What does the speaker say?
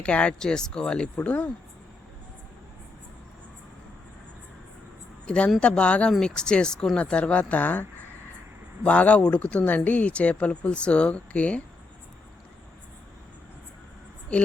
Add చేసుకోవాలి. ఇప్పుడు ఇదంతా బాగా మిక్స్ చేసుకున్న తర్వాత బాగా ఉడుకుతుందండి ఈ చేపల పులుసుకి.